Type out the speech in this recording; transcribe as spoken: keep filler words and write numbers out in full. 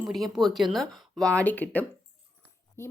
മുരിങ്ങപ്പൂവൊക്കെ ഒന്ന് വാടി കിട്ടും. ഈ.